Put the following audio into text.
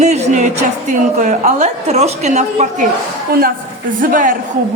Нижньою частинкою, але трошки навпаки. У нас зверху.